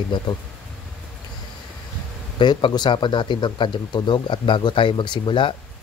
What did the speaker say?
Na to. Ngayon, pag-usapan natin ng kanyang tunog at bago tayo magsimula,